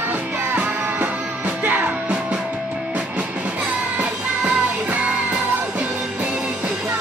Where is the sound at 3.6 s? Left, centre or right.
Right.